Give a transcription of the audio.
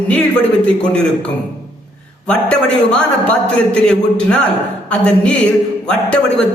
நீள் வடிவத்தை கொண்டிருக்கும். வட்ட வடிவமான பாத்திரத்திலே ஊற்றினால் அந்த நீர் வட்ட வடிவ.